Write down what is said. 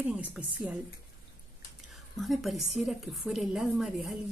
En especial, más me pareciera que fuera el alma de alguien.